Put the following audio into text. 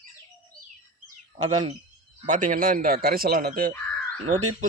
அதன் பார்த்திங்கன்னா இந்த கரைசலானது நொதிப்பு.